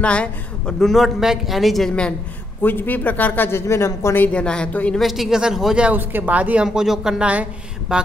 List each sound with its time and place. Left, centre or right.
0.0 s a woman's voice: centre
0.7 s a man's voice: centre
1.9 s a woman's voice: centre
2.6 s speech: left
4.2 s a woman's voice: centre
4.9 s a man's voice: centre
5.9 s a woman's voice: right
6.6 s speech: centre